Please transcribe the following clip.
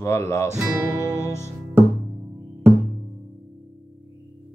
Balazos.